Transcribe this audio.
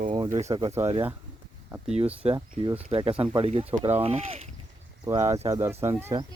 તો જોઈ શકો છો, આ પિયુષ છે. પિયુષ, વેકેશન પડી ગયું છોકરાઓનું, તો આ છે, આ દર્શન છે.